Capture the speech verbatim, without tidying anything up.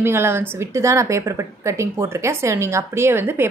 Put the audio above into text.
Allowance விட்டு தான் நான் பேப்பர் கட்டிங் போட்டிருக்கேன். ஸோ நீங்கள் அப்படியே வந்து பேப்பர்.